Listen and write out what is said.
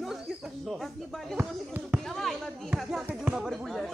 Разгибали ножки, чтобы легче было двигаться. Я ходил на борьбу, я.